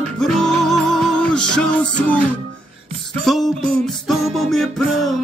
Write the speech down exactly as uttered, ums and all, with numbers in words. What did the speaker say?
Prošao svud, s tobom, s tobom je pravo.